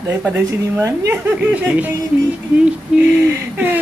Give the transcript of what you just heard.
Daripada senimannya.